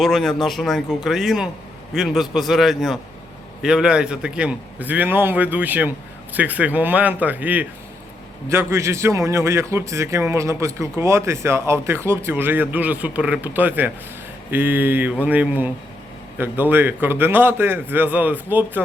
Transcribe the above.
Боронять нашу неньку Україну. Він безпосередньо є таким звіном ведучим в цих всіх моментах. І дякуючи цьому, в нього є хлопці, з якими можна поспілкуватися, а в тих хлопців вже є дуже супер репутація. І вони йому як дали координати, зв'язали з хлопцями.